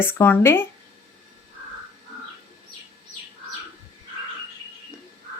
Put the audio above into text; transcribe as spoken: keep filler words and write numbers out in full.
వేసుకోండి.